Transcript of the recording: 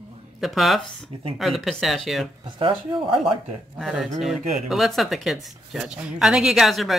The puffs? You think or the pistachio? The pistachio? I liked it. I thought it was really good. But let's let the kids judge. I think you guys are both.